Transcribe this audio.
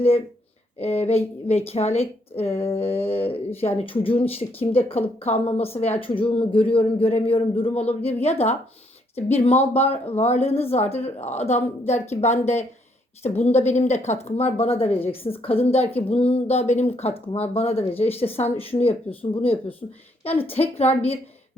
Ve vekalet, yani çocuğun işte kimde kalıp kalmaması veya çocuğumu görüyorum göremiyorum durum olabilir ya da işte bir mal varlığınız vardır. Adam der ki ben de işte bunda benim de katkım var, bana da vereceksiniz. Kadın der ki bunda benim katkım var, bana da verecek. İşte sen şunu yapıyorsun, bunu yapıyorsun. Yani tekrar bir